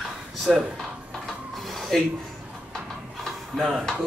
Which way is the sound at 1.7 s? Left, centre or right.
Centre.